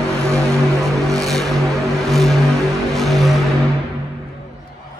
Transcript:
(no speech)